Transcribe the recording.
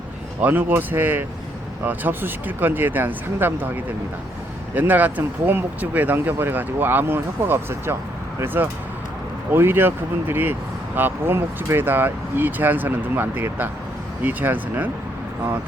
어느 곳에 접수시킬 건지에 대한 상담도 하게 됩니다. 옛날 같은 보건복지부에 넘겨버려 가지고 아무 효과가 없었죠. 그래서 오히려 그분들이 보건복지부에다 이 제안서는 넣으면 안 되겠다. 이 제안서는